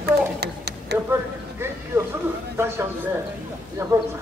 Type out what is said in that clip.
とやっぱり元気をすぐ出しちゃうんで、やっぱり。